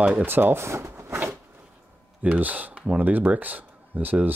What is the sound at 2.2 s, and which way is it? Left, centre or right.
Speech, right.